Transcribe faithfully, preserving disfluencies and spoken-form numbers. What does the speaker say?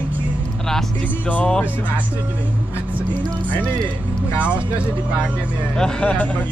Rasjik dong. Wis rasik ini. Nah, ini kaosnya sih dipakai nih ya. Ini.